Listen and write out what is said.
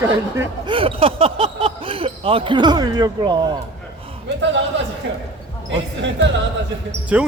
아, 그런 의미였구나. 멘탈 나간다 지금. 에이스 멘탈 나간다 지금. 재용.